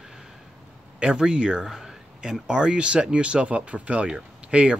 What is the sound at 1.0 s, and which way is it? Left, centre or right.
Speech, right.